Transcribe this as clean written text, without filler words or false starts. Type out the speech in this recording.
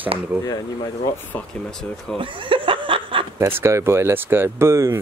Understandable. Yeah, and you made the right fucking mess of the car. Let's go, boy, let's go. Boom.